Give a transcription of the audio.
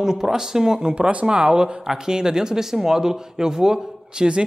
No próxima aula, aqui ainda dentro desse módulo, eu vou te